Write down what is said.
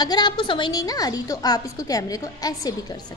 अगर आपको समझ नहीं ना आ रही तो आप इसको कैमरे को ऐसे भी कर सकते।